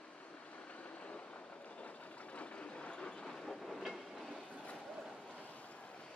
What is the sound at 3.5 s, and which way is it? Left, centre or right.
Train, centre.